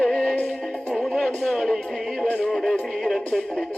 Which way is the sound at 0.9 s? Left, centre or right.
Centre.